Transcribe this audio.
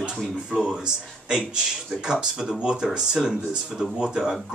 Between floors. H. The cups for the water are cylinders, for the water are.